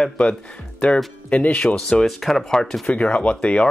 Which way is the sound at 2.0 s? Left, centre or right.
Centre.